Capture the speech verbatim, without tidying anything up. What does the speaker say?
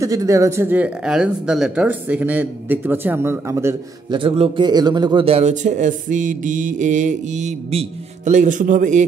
যেটি দেওয়া রয়েছে যে arrange the letters, এখানে দেখতে পাচ্ছি আমরা আমাদের লেটারগুলোকে এলোমেলো করে দেওয়া রয়েছে C D A E B. তাহলে এগুলো সুন্দরভাবে এ।